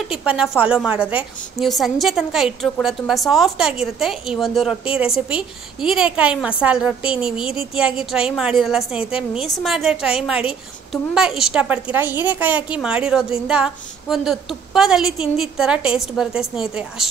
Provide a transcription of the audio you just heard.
ಟಿಪ್ಪನ್ನು follow ಮಾಡಿದ್ರೆ ನೀವು ಸಂಜೆ ತನಕ ಇಟ್ಟರೂ ಕೂಡ ತುಂಬ ಸಾಫ್ಟಾಗಿರುತ್ತೆ ಈ ಒಂದು ರೊಟ್ಟಿ ರೆಸಿಪಿ. ಹೀರೆಕಾಯಿ ಮಸಾಲೆ ರೊಟ್ಟಿ ನೀವು ಈ ರೀತಿಯಾಗಿ ಟ್ರೈ ಮಾಡಿರಲ್ಲ ಸ್ನೇಹಿತರೆ, ಮಿಸ್ ಮಾಡದೆ ಟ್ರೈ ಮಾಡಿ, ತುಂಬ ಇಷ್ಟಪಡ್ತೀರಾ. ಹೀರೆಕಾಯಿ ಹಾಕಿ ಮಾಡಿರೋದ್ರಿಂದ ಒಂದು ತುಪ್ಪದಲ್ಲಿ ತಿಂದಿದ್ದ ಥರ ಟೇಸ್ಟ್ ಬರುತ್ತೆ ಸ್ನೇಹಿತರೆ.